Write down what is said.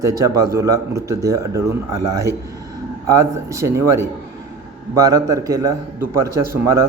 रस्त्याच्या बाजूला मृतदेह आढळून आला आहे. आज शनिवारी 12 तारखेला दुपारच्या सुमारास.